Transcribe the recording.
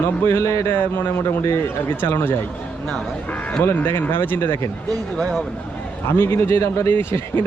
90 হলে এটা মনে মোটামুটি আর কি চালানো যায়। না ভাই। বলেন, দেখেন, ভাবে চিন্তা দেখেন। দেখেছি ভাই, হবে না। আমি কিন্তু যে দামটা দিই সেটা কিন্তু।